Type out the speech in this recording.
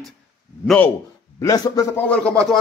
now. Bless up, bless up, and welcome back to